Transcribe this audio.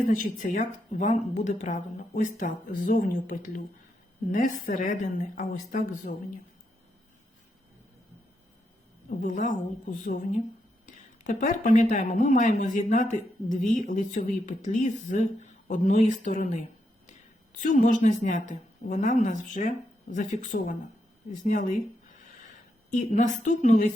Визначіться, як вам буде правильно. Ось так, ззовні петлю, не зсередини, а ось так ззовні. Ввела голку ззовні. Тепер, пам'ятаємо, ми маємо з'єднати дві лицьові петлі з одної сторони. Цю можна зняти, вона в нас вже зафіксована. Зняли. І наступну